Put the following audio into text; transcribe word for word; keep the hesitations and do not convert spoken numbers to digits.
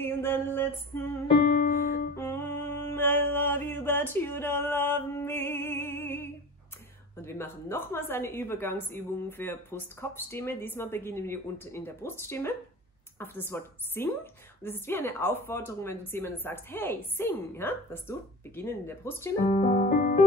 Und den letzten. Mm, I love you, but you don't love me. Und wir machen nochmals eine Übergangsübung für Brust-Kopf-Stimme. Diesmal beginnen wir unten in der Bruststimme auf das Wort sing. Und das ist wie eine Aufforderung, wenn du zu jemandem sagst, hey, sing, ja? Dass du beginnen in der Bruststimme.